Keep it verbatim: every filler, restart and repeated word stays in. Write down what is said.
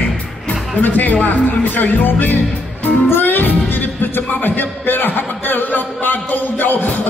Let me tell you why. Let me show you. You don't believe it? Free. Get it, picture mama hip, better have a girl up, I go, yo.